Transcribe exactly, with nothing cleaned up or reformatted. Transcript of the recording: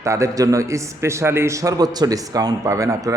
তাদের জন্য স্পেশালি সর্বোচ্চ ডিসকাউন্ট পাবেন আপনারা।